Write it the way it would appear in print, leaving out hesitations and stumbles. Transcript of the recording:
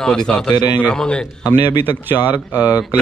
को दिखाते रहेंगे। हमने अभी तक चार।